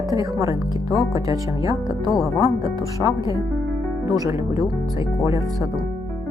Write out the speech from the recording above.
Хмаринки, то котяча м'ята, то лаванда, то шавлія. Дуже люблю цей колір в саду.